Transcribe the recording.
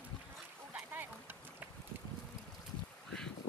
អូដាក់តែអូ។